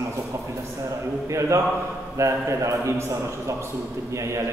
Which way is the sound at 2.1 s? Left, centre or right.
Right.